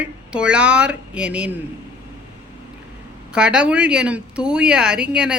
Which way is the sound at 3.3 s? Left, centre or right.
Centre.